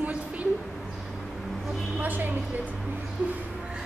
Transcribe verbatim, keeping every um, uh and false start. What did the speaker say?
Мультфильм «Маша и Медведь».